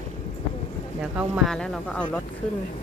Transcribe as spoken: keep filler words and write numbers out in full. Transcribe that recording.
เดี๋ยวเข้ามาแล้วเราก็เอารถขึ้น